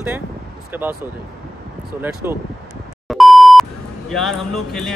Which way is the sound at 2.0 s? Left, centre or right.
Centre.